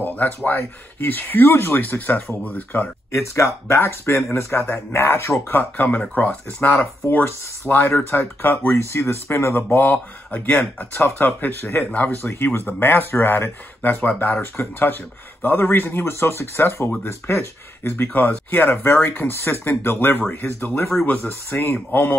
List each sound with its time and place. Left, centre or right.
0.0 s speech: left
3.2 s speech: left
5.5 s speech: left
10.3 s speech: left
21.7 s speech: left